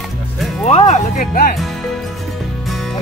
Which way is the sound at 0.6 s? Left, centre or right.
Left.